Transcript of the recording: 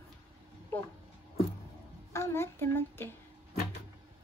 お、あ、待って待って。